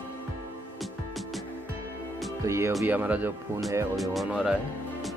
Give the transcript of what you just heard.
तो ये अभी हमारा जो फ़ोन है वो ऑन हो रहा है।